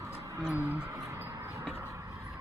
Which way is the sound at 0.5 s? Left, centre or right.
Right.